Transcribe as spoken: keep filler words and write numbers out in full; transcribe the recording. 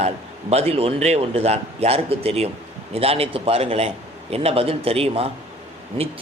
பதில் ஒன்றே ஒன்றுதான். யாருக்கு தெரியும்? நிதானித்து பாருங்களேன். என்ன பதில் தெரியுமா? நித்திய.